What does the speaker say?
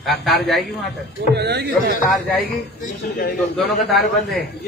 तार जाएगी वहां तक? तार जाएगी? तो दोनों का तार बंद है।